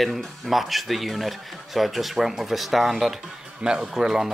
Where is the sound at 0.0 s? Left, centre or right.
Centre.